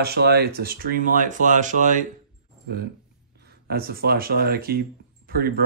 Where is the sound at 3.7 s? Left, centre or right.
Right.